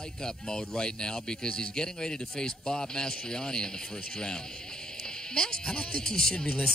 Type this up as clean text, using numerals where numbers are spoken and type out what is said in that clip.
Up mode right now because he's getting ready to face Bob Mastroianni in the first round. I don't think he should be listening.